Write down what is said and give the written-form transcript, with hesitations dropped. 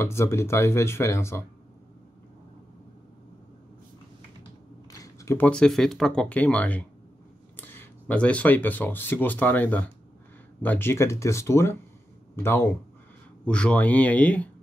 Desabilitar e ver a diferença, ó. Isso aqui pode ser feito para qualquer imagem. Mas é isso aí, pessoal. Se gostaram aí da dica de textura, dá o joinha aí.